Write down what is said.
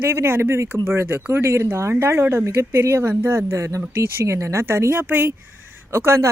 தேவனை அனுபவிக்கும் பொழுது கூடியிருந்த ஆண்டாளோட மிகப்பெரிய வந்து அந்த நமக்கு டீச்சிங் என்னென்னா, தனியாக போய் உட்காந்து.